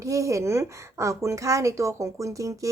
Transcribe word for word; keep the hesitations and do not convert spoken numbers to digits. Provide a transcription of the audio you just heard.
ที่เห็นคุณค่าในตัวของคุณจริงๆ